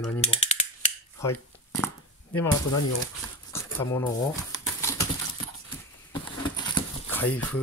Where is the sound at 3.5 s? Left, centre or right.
Centre.